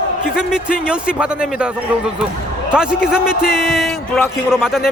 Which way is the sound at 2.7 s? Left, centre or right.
Centre.